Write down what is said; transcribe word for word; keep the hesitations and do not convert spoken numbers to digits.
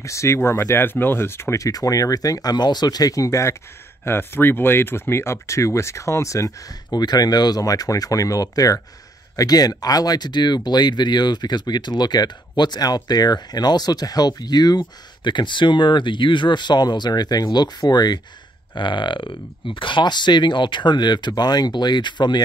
You can see we're at my dad's mill, his twenty-two twenty and everything. I'm also taking back uh, three blades with me up to Wisconsin. We'll be cutting those on my twenty twenty mill up there. Again, I like to do blade videos because we get to look at what's out there and also to help you, the consumer, the user of sawmills and everything, look for a uh, cost-saving alternative to buying blades from the